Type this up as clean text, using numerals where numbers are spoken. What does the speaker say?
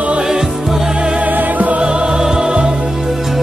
Es fuego.